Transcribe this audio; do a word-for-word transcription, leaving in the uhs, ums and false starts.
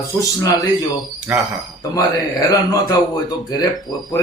સૂચના લેજો. હા હા હા તમારે હેરાન ન થવું હોય તો ઘરે.